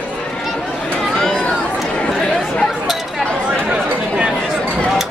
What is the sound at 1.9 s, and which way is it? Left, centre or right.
Chatter, centre.